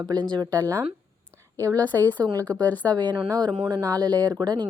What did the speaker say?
பிழிஞ்சு விட்டுடலாம். எவ்வளோ சைஸ் உங்களுக்கு பெருசாக வேணும்னா ஒரு 3-4 லேயர் கூட நீங்கள்.